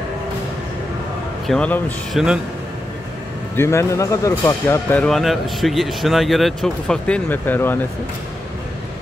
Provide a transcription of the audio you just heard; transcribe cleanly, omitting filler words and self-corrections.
Kemal abi şunun dümeni ne kadar ufak ya. Pervane şuna göre çok ufak değil mi pervanesi?